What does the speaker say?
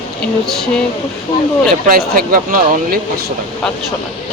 এই হচ্ছে খুব সুন্দর। এটা প্রাইস থাকবে আপনার অনলি 500 টাকা। 500 টাকা।